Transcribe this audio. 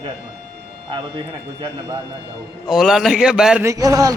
ગુજરાતમાં આ બધું છે ને, ગુજરાતના બહાર ના જવું. ઓલાને કે બહાર નીકળવા.